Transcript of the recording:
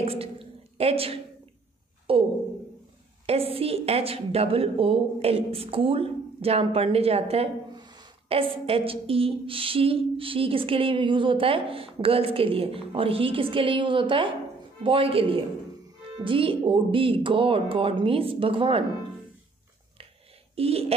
Next HO SCHOOL school, जहाँ हम पढ़ने जाते हैं। SHE she, she किसके लिए यूज़ होता है? गर्ल्स के लिए। और ही किसके लिए यूज़ होता है? बॉय के लिए। GOD God, God means भगवान।